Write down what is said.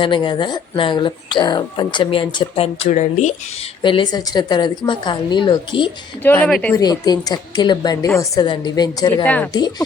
కదా నాగుల పంచమి అని చెప్పాను చూడండి. వెళ్ళేసి వచ్చిన తర్వాతకి మా కాలనీలోకి పానీపూరి అయితే చక్కెల బండి వస్తుందండి, వెంచర్ కాబట్టి.